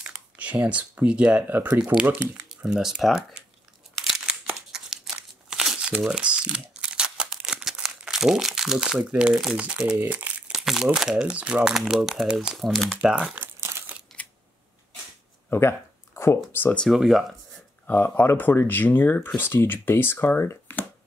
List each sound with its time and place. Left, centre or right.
0.0 s speech: centre
2.5 s speech: centre
4.0 s crumpling: centre
9.1 s speech: centre
10.5 s speech: centre
12.5 s speech: centre
12.9 s speech: centre
13.3 s crumpling: right
14.2 s camera: centre
15.5 s speech: left
16.9 s speech: centre
17.8 s speech: left